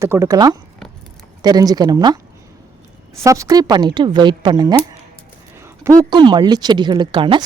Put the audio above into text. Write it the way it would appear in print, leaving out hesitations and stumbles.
கொடுக்கலாம் தெரிஞ்சுக்கணும்னா சப்ஸ்கிரைப் பண்ணிவிட்டு வெயிட் பண்ணுங்கள். பூக்கும் மல்லிச்செடிகளுக்கான.